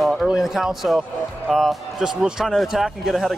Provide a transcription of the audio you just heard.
early in the count, so just was trying to attack and get ahead of